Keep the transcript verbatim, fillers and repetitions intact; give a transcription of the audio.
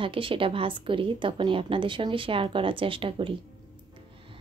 থাকে সেটা ভাঁজ করি, তখনই আপনাদের সঙ্গে শেয়ার করার চেষ্টা করি।